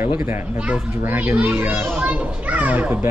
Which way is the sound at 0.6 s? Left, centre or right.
Centre.